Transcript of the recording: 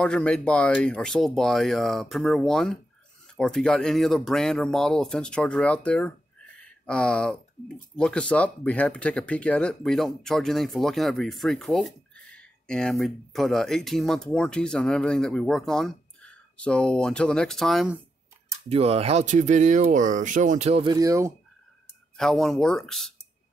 Charger made by or sold by Premier One, or if you got any other brand or model of fence charger out there, look us up. Be happy to take a peek at it. We don't charge anything for looking at it. It'll be a free quote. And we put 18-month warranties on everything that we work on. So until the next time, do a how-to video or a show and tell video, how one works.